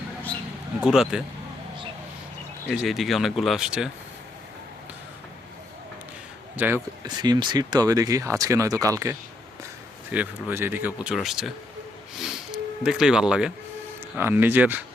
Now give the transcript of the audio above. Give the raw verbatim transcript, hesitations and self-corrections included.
গুড়াতে। এই যে এইদিকে অনেকগুলো আসছে। যাই হোক, সিম ছিঁড়তে হবে, দেখি আজকে নয়তো কালকে ছিঁড়ে ফেলবো। যে এদিকে প্রচুর আসছে, দেখলেই ভালো লাগে। আর নিজের।